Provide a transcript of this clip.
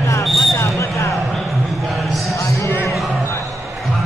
We've got a 6-0.